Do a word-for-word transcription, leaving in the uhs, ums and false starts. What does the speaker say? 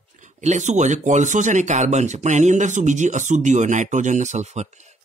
એટલે શું હોય છે? કોલસો છે ને કાર્બન છે, પણ એની અંદર શું બીજી અશુદ્ધિ હોય, નાઇટ્રોજન અને સલ્ફર.